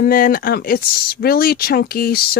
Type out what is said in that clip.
And then it's really chunky, so